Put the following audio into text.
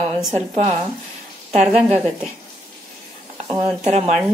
ಒಂದು ಸ್ವಲ್ಪ ತರ್ದಂಗಾಗುತ್ತೆ, ಒಂಥರ ಮಣ್ಣು.